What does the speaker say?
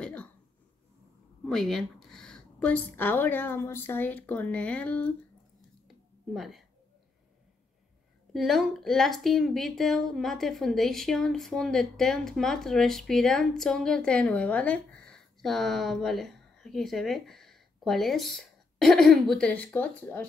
Muy bien. Pues ahora vamos a ir con el... Vale. Long Lasting Beetle Matte Foundation Fond de Teint Matte Respirant Stronger Tenue, ¿vale? O sea, vale. Aquí se ve cuál es. Butterscotch.